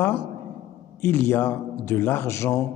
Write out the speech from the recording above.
Il y a de l'argent.